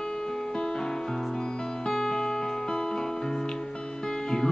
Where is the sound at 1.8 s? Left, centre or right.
Centre.